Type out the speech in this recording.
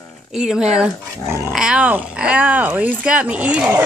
Eat him, Hannah. Ow, ow. He's got me eating.